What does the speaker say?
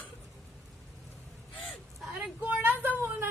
अरे कोणाचा फोन?